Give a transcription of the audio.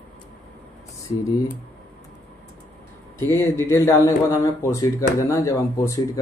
सीरी, ठीक है। ये डिटेल डालने के बाद हमें प्रोसीड कर देना। जब हम प्रोसीड कर